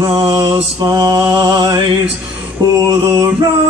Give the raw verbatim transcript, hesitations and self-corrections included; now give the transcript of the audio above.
Last fight o'er the.